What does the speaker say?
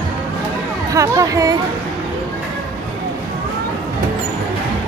पापा है।